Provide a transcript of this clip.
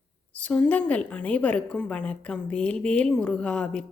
சொந்தங்கள் அனைவருக்கும் வணக்கம். வேல்வேல் முருகா.